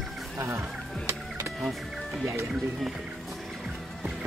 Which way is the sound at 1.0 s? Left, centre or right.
Right.